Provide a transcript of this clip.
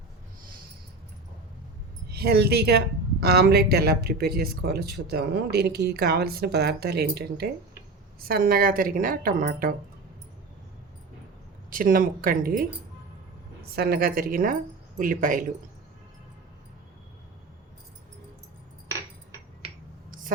హెల్తీగా ఆమ్లెట్ ఎలా ప్రిపేర్ చేసుకోవాలో చూద్దాము. దీనికి కావాల్సిన పదార్థాలు ఏంటంటే, సన్నగా తరిగిన టమాటో చిన్న ముక్కండి, సన్నగా తరిగిన ఉల్లిపాయలు.